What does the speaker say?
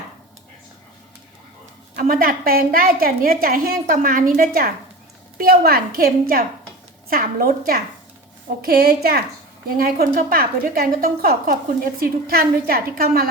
เอามาดัดแปลงได้จ้ะเนี้ยจ้ะแห้งประมาณนี้นะจ้ะเปรี้ยวหวานเค็มจ้ะ สามรสจ้ะ โอเคจ้ะยังไงคนเข้าป่าไปด้วยกันก็ต้องขอขอบคุณ FC ทุกท่านด้วยจ้ะที่เข้ามา